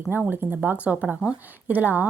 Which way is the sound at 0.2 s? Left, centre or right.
Right.